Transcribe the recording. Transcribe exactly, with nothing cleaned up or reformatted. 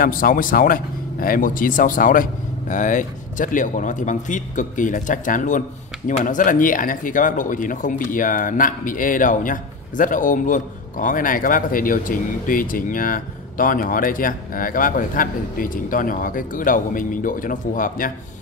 Sáu mươi sáu này. Đấy, một chín sáu sáu đây. Đấy, chất liệu của nó thì bằng phít cực kỳ là chắc chắn luôn. Nhưng mà nó rất là nhẹ nhá, khi các bác đội thì nó không bị nặng, bị ê đầu nhá. Rất là ôm luôn. Có cái này các bác có thể điều chỉnh tùy chỉnh to nhỏ đây chưa. Đấy, các bác có thể thắt để tùy chỉnh to nhỏ cái cữ đầu của mình, mình đội cho nó phù hợp nhá.